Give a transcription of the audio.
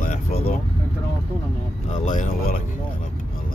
الله يحفظه. انت نورتونا النهارده. الله ينورك يا رب. الله.